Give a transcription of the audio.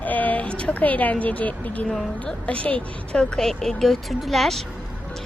Çok eğlenceli bir gün oldu. Çok götürdüler.